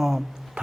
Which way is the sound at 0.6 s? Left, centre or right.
Right.